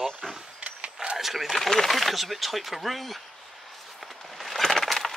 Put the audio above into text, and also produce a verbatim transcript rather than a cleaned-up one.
It's going to be a bit awkward because it's a bit tight for room.